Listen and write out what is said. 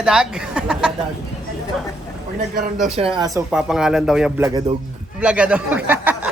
Dag. Blagadog. Pag nagkaroon daw siya ng aso, papangalan daw niya Blagadog. Blagadog.